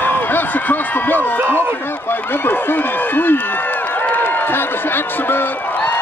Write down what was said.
Pass across the middle, broken up by number 33, Tavis Axamed.